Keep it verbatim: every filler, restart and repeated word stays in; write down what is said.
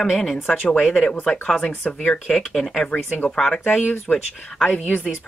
In in such a way that it was like causing severe kick in every single product I used, which I've used these